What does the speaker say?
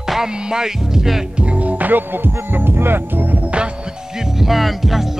I might jack you. Never been a blacker. Got to get mine, got to.